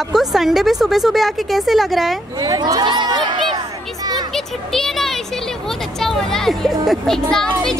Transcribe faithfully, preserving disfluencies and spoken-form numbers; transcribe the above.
आपको संडे पे सुबह सुबह आके कैसे लग रहा है? स्कूल की छुट्टी है ना, इसीलिए बहुत अच्छा मजा आ रही है। एग्जाम भी।